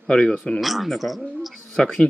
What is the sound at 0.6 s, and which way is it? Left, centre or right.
Speech, centre.